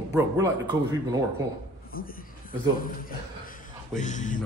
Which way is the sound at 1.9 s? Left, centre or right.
Left.